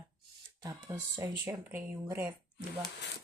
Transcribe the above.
Tapos, ayun, syempre, yung ref, di ba?